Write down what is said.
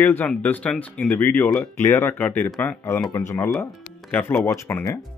Details and distance இந்த வீடியோவில் கிளியராக காட்டியிருப்பேன். அதை நான் கொஞ்சம் நல்லா கேர்ஃபுல்லாக வாட்ச் பண்ணுங்கள்.